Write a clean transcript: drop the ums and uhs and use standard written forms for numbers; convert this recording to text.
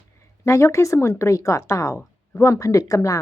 นายกเทศมนตรีเกาะเต่า ร่วมผนึกกำลัง